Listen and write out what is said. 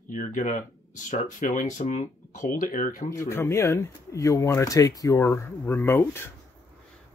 You're going to start feeling some cold air come through. You come in, you'll want to take your remote.